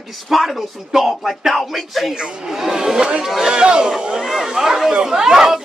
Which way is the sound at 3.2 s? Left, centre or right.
Centre.